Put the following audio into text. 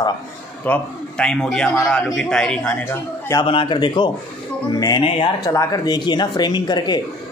तो अब टाइम हो गया हमारा आलू की टायरी खाने का। क्या बनाकर देखो, मैंने यार चला कर देखी है ना फ्रेमिंग करके।